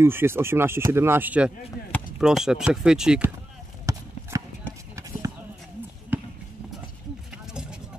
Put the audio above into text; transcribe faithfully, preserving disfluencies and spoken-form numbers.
Już jest osiemnaście siedemnaście. Proszę, przechwycik.